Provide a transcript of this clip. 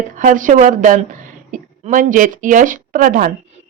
हर्षवर्धन म्हणजेच यश प्रधान.